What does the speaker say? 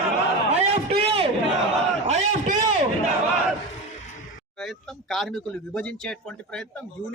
IFTU! IFTU! ప్రయత్నం, కార్మికులు విభజించేటువంటి ప్రయత్నం.